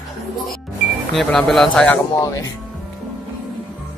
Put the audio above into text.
Ini penampilan saya ke mall nih.